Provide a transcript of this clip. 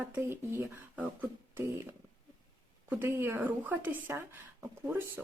І куди рухатися курс.